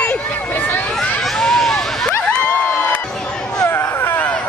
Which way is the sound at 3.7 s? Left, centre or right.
Left.